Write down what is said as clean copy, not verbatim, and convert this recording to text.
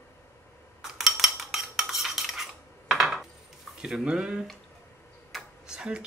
기름을 살짝.